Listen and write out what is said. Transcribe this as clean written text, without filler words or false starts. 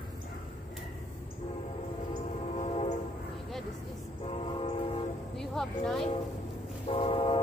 My God, this is. Do you have knife?